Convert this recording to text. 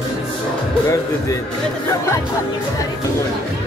Каждый день.